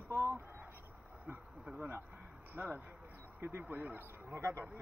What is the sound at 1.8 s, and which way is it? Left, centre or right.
A man's voice, right.